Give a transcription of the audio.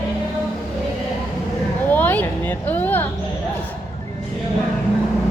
โอ้ย เทนนิส เออ